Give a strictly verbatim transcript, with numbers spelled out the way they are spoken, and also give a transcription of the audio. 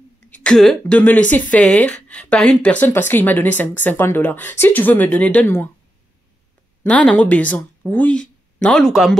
que de me laisser faire par une personne parce qu'il m'a donné cinquante dollars. Si tu veux me donner, donne-moi. Na nango besoin. Oui. Naoluka.